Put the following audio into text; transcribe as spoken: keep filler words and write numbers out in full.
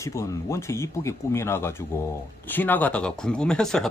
집은 원체 이쁘게 꾸며놔 가지고 지나가다가 궁금해서라도.